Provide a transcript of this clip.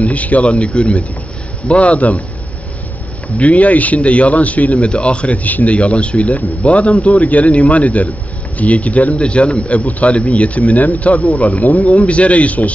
Hiç yalanını görmedik. Bu adam dünya işinde yalan söylemedi, ahiret işinde yalan söyler mi? Bu adam doğru, gelin iman edelim. Diye gidelim de canım Ebu Talib'in yetimine mi tabi olalım? O bize reis olsun.